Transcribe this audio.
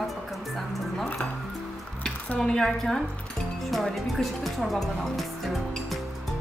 Bak bakalım sen tadına. Sen onu yerken şöyle bir kaşık da çorbamdan almak istiyorum.